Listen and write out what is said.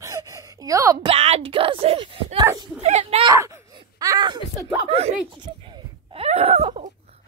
You're a bad cousin. That's it now. Ah, it's a dog bitch. Ow.